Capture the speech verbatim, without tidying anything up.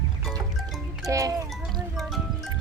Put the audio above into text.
โอเค ค่อยๆเดินดีๆ